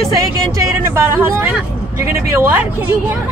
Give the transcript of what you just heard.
Say again, Jaden, about a husband? You're going to be a what? You won't.